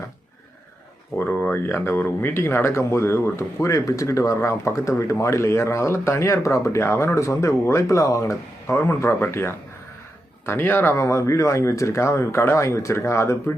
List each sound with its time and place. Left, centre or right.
1.2 s speech: left
10.9 s speech: left